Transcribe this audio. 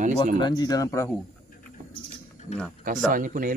Buah keranji dalam perahu. Nah, kasarnya pun elok.